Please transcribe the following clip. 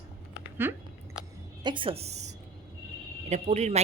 দেখছস? এটা পরীর।